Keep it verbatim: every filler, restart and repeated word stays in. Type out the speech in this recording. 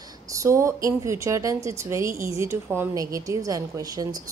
So in future tense, it's very easy to form negatives and questions.